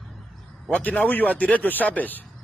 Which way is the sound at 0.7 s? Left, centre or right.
Left.